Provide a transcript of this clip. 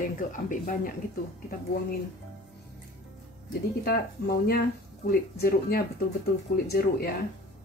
Yang ambil banyak gitu, kita buangin. Jadi kita maunya kulit jeruknya betul-betul kulit jeruk ya.